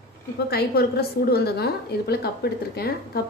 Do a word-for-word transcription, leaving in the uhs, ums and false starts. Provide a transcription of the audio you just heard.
இப்போ கை பொறுக்கிற சூடு வந்ததும் இது போல் கப் எடுத்திருக்கேன். கப்.